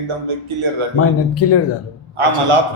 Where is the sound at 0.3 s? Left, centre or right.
Right.